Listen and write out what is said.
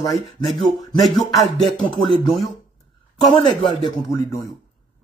Nèg yo al dekontwole don yo. Kòman nèg yo al dekontwole don yo?